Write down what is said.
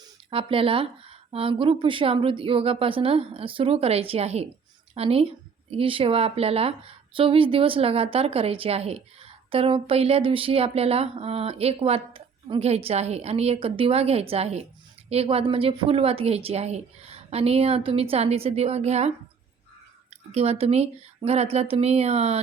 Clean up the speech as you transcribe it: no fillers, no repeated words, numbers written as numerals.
आपल्याला गुरुपुष्यामृत योगापासून सुरू करायची आहे आणि ही सेवा आपल्याला 24 दिवस लगातार करायची आहे. तर पहिल्या दिवशी आपल्याला एक वात घ्यायचा आहे आणि एक दिवा घ्यायचा आहे. एक वात म्हणजे फुलवात घ्यायची आहे आणि तुम्ही चांदीचा दिवा घ्या किंवा तुम्ही घरातला तुम्ही.